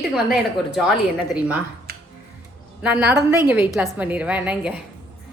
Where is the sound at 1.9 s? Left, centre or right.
Right.